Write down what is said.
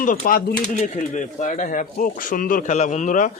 সুন্দর পা দুলিয়ে দুলিয়ে খেলবে, পায়রাটা হ্যাপক সুন্দর খেলা বন্ধুরা।